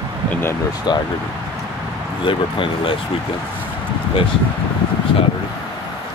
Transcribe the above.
And then they're staggered. They were planted last weekend, last Saturday.